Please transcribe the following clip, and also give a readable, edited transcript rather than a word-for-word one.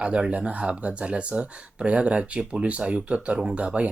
आदळल्यानं हा अपघात झाल्याचं प्रयागराजचे पोलीस आयुक्त तरुण गाबा.